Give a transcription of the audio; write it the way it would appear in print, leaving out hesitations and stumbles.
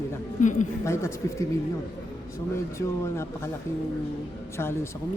Nila. Kahit that's 50 million. So medyo napakalaking challenge sa community.